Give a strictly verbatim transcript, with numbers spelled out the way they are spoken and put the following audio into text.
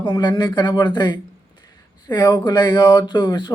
పాపములన్నీ కనబడతాయి. సేవకులై కావచ్చు, విశ్వ.